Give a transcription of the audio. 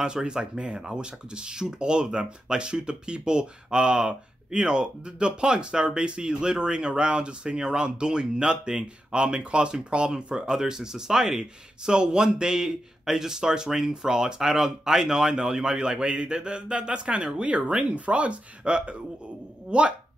Where he's like, man, I wish I could just shoot all of them. Like shoot the people, you know, the punks that are basically littering around, just hanging around, doing nothing, and causing problem for others in society. So one day, it just starts raining frogs. I know, you might be like, wait, that's kind of weird. Raining frogs? What?